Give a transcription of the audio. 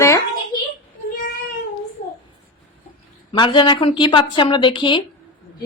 মারজান এখন কি পাচ্ছে আমরা দেখি।